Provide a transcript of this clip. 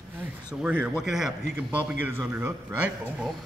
So we're here. What can happen? He can bump and get his underhook, right? Boom, boom.